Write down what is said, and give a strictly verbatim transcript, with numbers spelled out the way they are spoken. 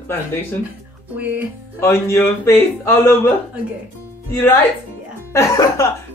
Foundation. Where? On your face, all over. Okay. You right? Yeah.